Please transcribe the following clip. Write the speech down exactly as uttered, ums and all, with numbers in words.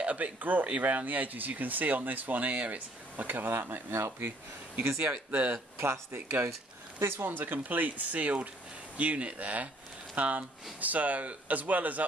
A bit grotty round the edges. You can see on this one here, it's, I'll cover that, make me help you. You can see how it, the plastic goes. This one's a complete sealed unit there. Um, so as well as up